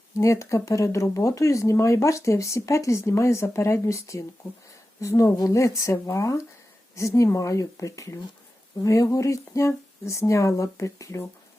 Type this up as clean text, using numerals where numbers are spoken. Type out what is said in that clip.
Нитка перед роботою, знімаю, бачите, я всі петлі знімаю за передню стінку. Знову лицева, знімаю петлю, виворітня, зняла петлю.